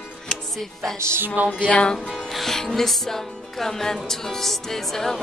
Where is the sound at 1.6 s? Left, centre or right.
Left.